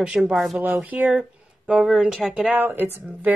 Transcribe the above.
Description bar below here. Go over and check it out. It's very